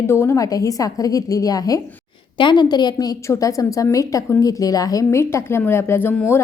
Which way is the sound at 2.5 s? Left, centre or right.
Left.